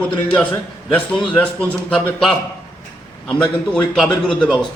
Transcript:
প্রতিনিধি আসে, রেসপন্সিবল থাকবে ক্লাব। আমরা কিন্তু ওই ক্লাবের বিরুদ্ধে ব্যবস্থা।